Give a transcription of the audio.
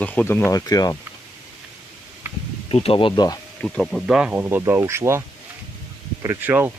Заходимо на океан. Тут вода, вон вода ушла. Причал.